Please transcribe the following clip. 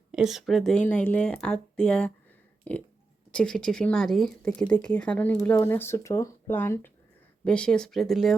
Spray দেই, নাইলে হাত দিয়া চিফি চিফি মারি দেখি দেখি, কারণ এগুলো অনেক ছোটো প্লান্ট, বেশি স্প্রে দিলে।